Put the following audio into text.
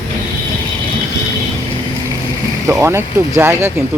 তো অনেকটুক জায়গা কিন্তু।